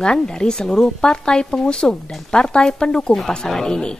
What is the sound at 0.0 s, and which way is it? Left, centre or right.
A woman's voice, centre.